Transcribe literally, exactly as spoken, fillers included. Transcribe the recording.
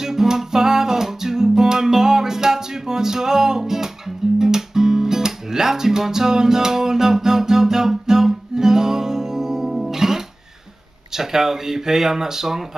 two point five oh, two point more, it's Life two point oh. Life two point oh, no, no, no, no, no, no, no. Check out the E P and that song.